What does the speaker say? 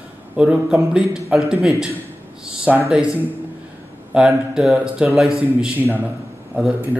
ഒരു complete ultimate sanitising and sterilising മെഷീനാണ് അത്.